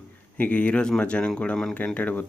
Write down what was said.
ఇక ఈరోజు మధ్యాహ్నం కూడా మనకి ఎంటర్.